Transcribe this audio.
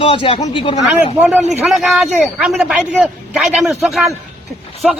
আছে, এখন কি করবেন? আমি বন্ড লিখানো আছে, আমি তো বাড়ি থেকে গাড়িটা আমি সকাল সকাল।